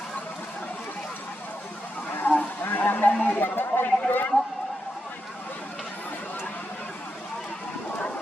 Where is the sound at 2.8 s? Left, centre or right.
Left.